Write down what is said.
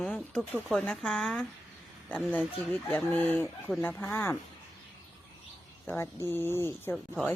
ทุกๆคนนะคะ ดำเนินชีวิตอย่างมีคุณภาพ สวัสดีโชคขอ